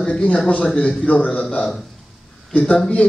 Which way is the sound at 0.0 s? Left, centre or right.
Centre.